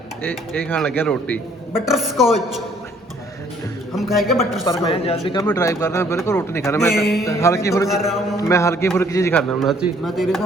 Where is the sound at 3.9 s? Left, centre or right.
Centre.